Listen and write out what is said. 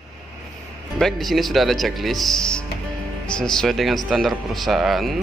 Baik, di sini sudah ada checklist sesuai dengan standar perusahaan.